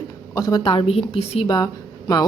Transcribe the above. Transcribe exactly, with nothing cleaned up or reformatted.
অথবা তারবিহীন পিসি বা মাউস।